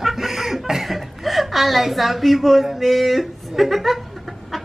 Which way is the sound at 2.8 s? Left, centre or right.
Centre.